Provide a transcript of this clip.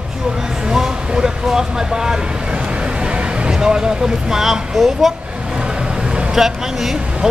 2 against 1, put across my body. You know, I'm gonna come with my arm over, trap my knee.